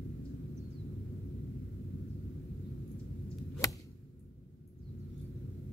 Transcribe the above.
(no speech)